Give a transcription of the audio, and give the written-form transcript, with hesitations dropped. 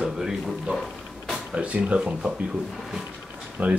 A very good dog. I've seen her from puppyhood. Okay. Now you